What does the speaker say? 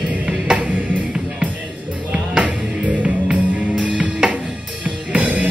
(no speech)